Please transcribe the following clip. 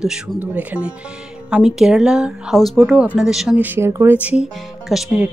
সুন্দর এখানে। আমি কেরালা হাউসবোটও আপনাদের সঙ্গে শেয়ার করেছি, কাশ্মীরের।